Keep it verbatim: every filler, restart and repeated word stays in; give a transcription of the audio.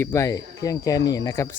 ลิปไว้เพียงแค่นี้นะครับ